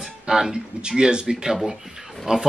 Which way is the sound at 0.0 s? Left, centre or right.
Centre.